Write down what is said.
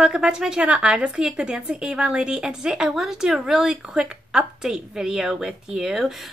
Welcome back to my channel. I'm Jessica Yik, the Dancing Avon Lady, and today I want to do a really quick update video with you.